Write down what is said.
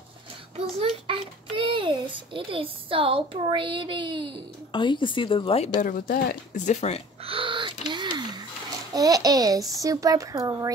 But look at this. It is so pretty. Oh, you can see the light better with that. It's different. Yeah. It is super pretty.